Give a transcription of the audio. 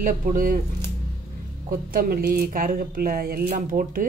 வெள்ளைப்பூடு, கொத்தமல்லி, கருவேப்பிலை எல்லாம் போட்டு.